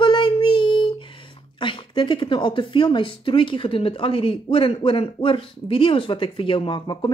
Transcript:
Wil hy nie? Ai, ek dink ek het nou al te veel my strootjie gedoen met al hierdie oor en oor en oor video's wat ek vir jou maak, maar kom.